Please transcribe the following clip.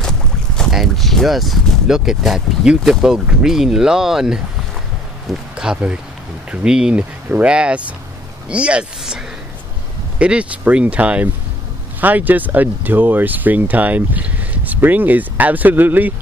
And just look at that beautiful green lawn covered in green grass. Yes! It is springtime. I just adore springtime. Spring is absolutely